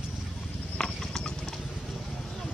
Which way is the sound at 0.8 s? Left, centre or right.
Centre.